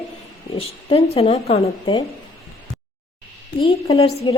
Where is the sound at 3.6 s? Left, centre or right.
Left.